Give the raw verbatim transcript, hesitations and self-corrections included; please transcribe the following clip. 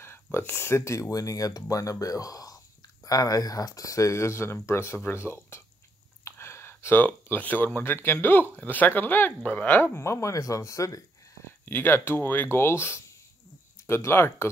But City winning at the Bernabeu, that I have to say is an impressive result. So let's see what Madrid can do in the second leg. But I have my money's on City. You got two away goals. Good luck, 'cause